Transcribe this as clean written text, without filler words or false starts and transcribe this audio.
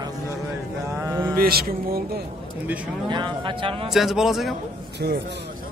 15 kun bo'ldi. 15 kun bo'ldi. Nechanchi bolasi ekan bu? 4.